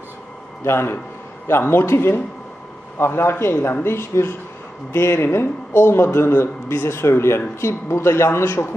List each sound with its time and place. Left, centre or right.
0.7 s a man's voice: left